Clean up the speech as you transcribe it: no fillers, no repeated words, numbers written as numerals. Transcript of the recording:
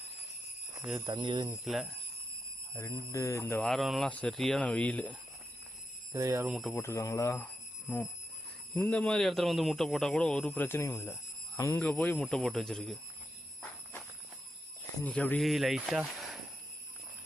எதுவும் தண்ணி எதுவும் நிற்கல. ரெண்டு இந்த வாரம்லாம் சரியான வெயில். இதில் யாரும் முட்டை போட்டிருக்காங்களா? நோ. இந்த மாதிரி இடத்துல வந்து முட்டை போட்டால் கூட ஒரு பிரச்சனையும் இல்லை. அங்கே போய் முட்டை போட்டு வச்சிருக்கு. இன்றைக்கி அப்படியே லைட்டாக.